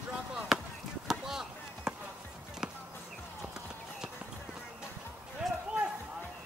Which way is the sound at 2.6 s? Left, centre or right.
Centre.